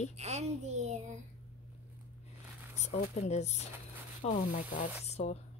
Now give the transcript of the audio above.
India. Let's open this. Oh my god, so.